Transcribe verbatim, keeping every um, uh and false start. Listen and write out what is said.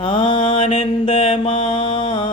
ആനന്ദമാ.